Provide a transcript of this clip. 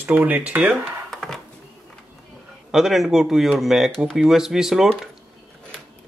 Install it here. Other end go to your MacBook USB slot.